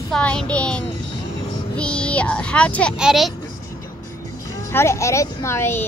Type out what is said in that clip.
Finding the how to edit my